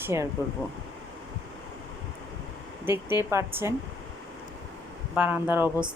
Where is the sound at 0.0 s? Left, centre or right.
Centre.